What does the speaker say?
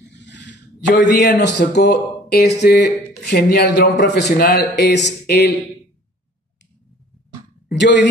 Y hoy día nos tocó este genial dron profesional, es el... Y hoy